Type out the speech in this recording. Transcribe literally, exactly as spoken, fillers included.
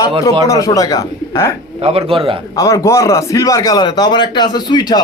মাত্র পনেরোশো টাকা। হ্যাঁ, আবার গররা, আবার গররা সিলভার কালারে, তো আবার একটা আছে সুইঠাল।